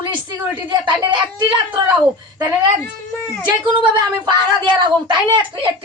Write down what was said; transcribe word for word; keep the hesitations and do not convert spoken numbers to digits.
Police security দিয়ে তাই একটি রাত্র রাখুক, তাই যে কোনোভাবে আমি পাহারা দিয়ে রাখুম, তাই না একটি।